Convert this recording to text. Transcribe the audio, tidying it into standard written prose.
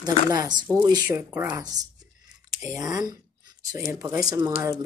The glass. Who is your crush? Ayan. So, ayan pa guys, ang mga